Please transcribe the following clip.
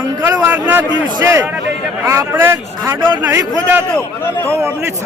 મંગળવારના દિવસે આપણે ખાડો નહીં ખોદાતો તો અમને.